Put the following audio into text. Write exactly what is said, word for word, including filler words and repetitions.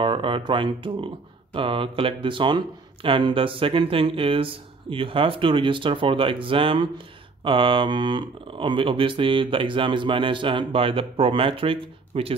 Are uh, trying to uh, collect this on. And the second thing is you have to register for the exam. Um, obviously the exam is managed by the Prometric, which is